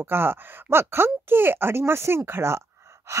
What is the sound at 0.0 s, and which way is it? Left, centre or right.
Speech, right.